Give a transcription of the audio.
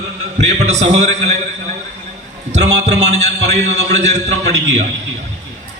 പ്രിയപ്പെട്ട സഹോദരങ്ങളെ, ഇത്രമാത്രമാണ് ഞാൻ പറയുന്നത്. നമ്മുടെ ചരിത്രം പഠിക്കുക.